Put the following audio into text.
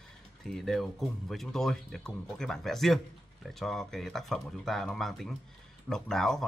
thì đều cùng với chúng tôi để cùng có cái bản vẽ riêng để cho cái tác phẩm của chúng ta nó mang tính độc đáo. Và